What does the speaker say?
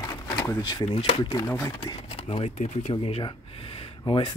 Uma coisa diferente, porque não vai ter. Não vai ter porque alguém já... Um.